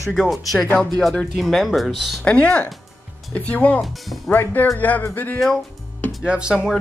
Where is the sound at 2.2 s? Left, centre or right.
Centre.